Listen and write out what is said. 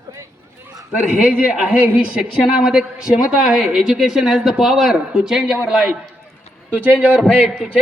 तर हे जे आहे, ही शिक्षणामध्ये क्षमता आहे. Education has the power to change our life, to change our fate, to change.